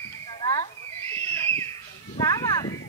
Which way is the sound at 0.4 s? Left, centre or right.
Centre.